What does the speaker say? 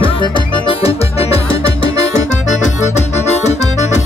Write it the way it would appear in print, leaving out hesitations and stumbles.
(no speech)